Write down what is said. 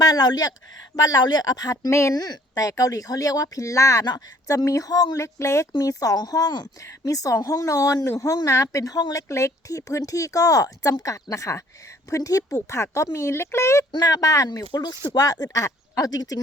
บ้านเราเรียกอพาร์ตเมนต์แต่เกาหลีเขาเรียกว่าพิลล่าเนาะจะมีห้องเล็กๆ มีสองห้อง มีสองห้องนอนหนึ่งห้องน้ำเป็นห้องเล็กๆ ที่พื้นที่ก็จำกัดนะคะ พื้นที่ปลูกผักก็มีเล็กๆ หน้าบ้านหมิวก็รู้สึกว่าอึดอัด เอาจริงๆ